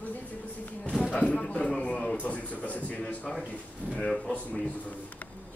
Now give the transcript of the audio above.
Позицію касаційної скарги. Так, ми підтримуємо позицію касаційної скарги, просимо її задовольнити.